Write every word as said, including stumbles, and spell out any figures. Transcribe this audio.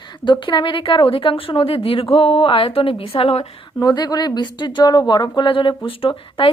দক্ষিণ আমেরিকার অধিকাংশ নদী দীর্ঘ ও আয়তনে বিশাল হয়। নদীগুলি বৃষ্টির জল ও বরফ গলা জলে পুষ্ট, তাই।